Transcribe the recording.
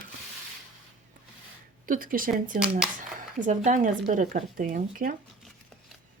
Тут в кишенці у нас завдання: збери картинки.